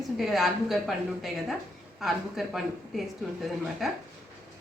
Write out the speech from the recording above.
ఉంటాయి కదా, ఆల్బుకర్ పండ్లు ఉంటాయి కదా, ఆల్బుకర్ పండు టేస్ట్ ఉంటుంది అనమాట.